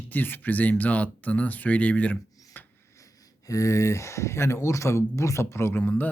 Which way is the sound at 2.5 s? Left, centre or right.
Left.